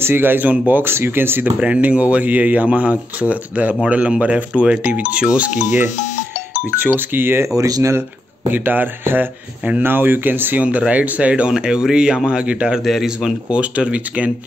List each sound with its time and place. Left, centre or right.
0.0 s speech: right
1.6 s speech: right
6.9 s speech: right
7.5 s speech: right
8.5 s speech: right
10.6 s speech: right
12.8 s a man's voice: centre
13.2 s speech: centre